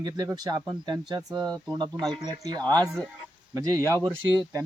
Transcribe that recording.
सांगितल्यापेक्षा आपण त्यांच्याच तोंडातून ऐकूया की आज म्हणजे यावर्षी त्यांनी.